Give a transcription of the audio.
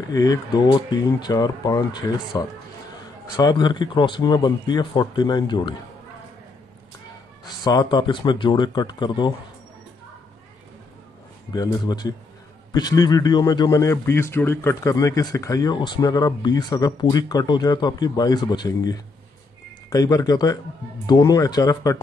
1 2 3 4 5 6 7, 7 घर की क्रॉसिंग में बनती है 49 जोड़ी। 7 आप इसमें जोड़े कट कर दो, 42 बची। पिछली वीडियो में जो मैंने ये 20 जोड़ी कट करने की सिखाई है, उसमें अगर आप 20 अगर पूरी कट हो जाए तो आपकी 22 बचेंगी। कई बार क्या होता है दोनों HRF cut.